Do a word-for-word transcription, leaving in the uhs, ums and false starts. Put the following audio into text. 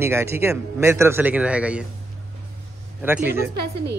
का है, ठीक है, मेरी तरफ से, लेकिन रहेगा ये, रख लीजिए। पैसे नहीं।